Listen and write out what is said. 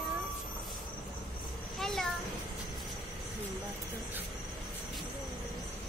Hello.